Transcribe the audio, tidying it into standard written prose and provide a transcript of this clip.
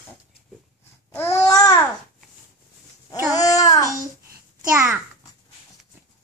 Dog.